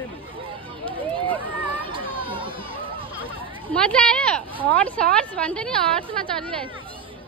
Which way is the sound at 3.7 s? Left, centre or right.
Centre.